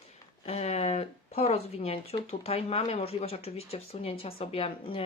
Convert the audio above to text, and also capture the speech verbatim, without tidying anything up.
Po rozwinięciu tutaj mamy możliwość oczywiście wsunięcia sobie.